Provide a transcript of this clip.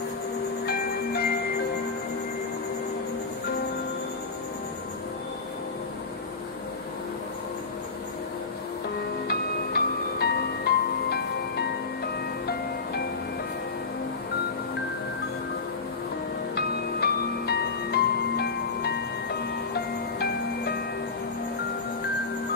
(no speech)